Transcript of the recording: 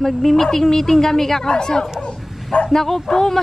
Magmi-meeting-meeting kami, kakabsat. Naku po,